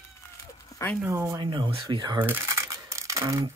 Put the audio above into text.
I know, sweetheart. I'm